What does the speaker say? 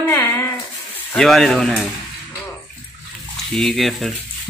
ये वाले धोना है, ठीक है फिर।